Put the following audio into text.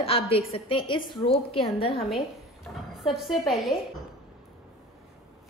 आप देख सकते हैं इस रोब के अंदर हमें सबसे पहले।